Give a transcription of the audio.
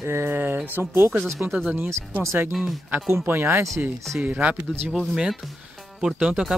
São poucas as plantas daninhas que conseguem acompanhar esse rápido desenvolvimento, portanto